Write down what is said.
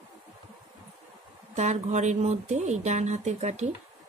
তার ঘরের মধ্যে এই ডান হাতের কাঠি।